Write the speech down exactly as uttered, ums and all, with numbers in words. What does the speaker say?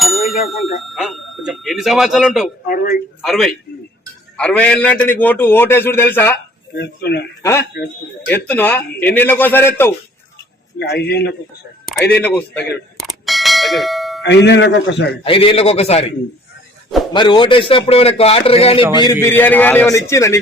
అరవై దాకా. ఆ? కొంచెం ఎన్ని సంవత్సరాలు ఉంటావు? అరవై. అరవై. అరవై ఏళ్ళు అంటే నీకు ఓటు ఓటేసుడు తెలుసా? వేస్తున్నా. ఆ? ఎత్తున్నా? ఎన్ని ఏళ్ళకి ఒకసారి ఎత్తావు? ఇక ఐదేళ్ళకు ఒకసారి. ఐదేళ్ళకి ఒకసారి. దగ్గర పెట్టు. దగ్గర పెట్టు. ఐదేళ్ళకు ఒకసారి. ఐదేళ్ళకి ఒకసారి. మరి ఓటేసినప్పుడు ఏమైనా క్వార్టర్ గానీ, బీర్, బిర్యానీ గానీ ఏమైనా ఇచ్చిందా నీకు?